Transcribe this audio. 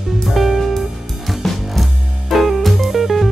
(no speech)